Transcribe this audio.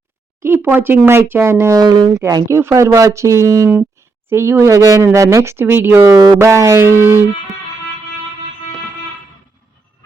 Keep watching my channel. Thank you for watching. See you again in the next video. Bye.